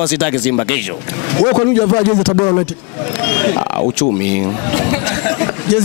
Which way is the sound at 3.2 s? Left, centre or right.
Centre.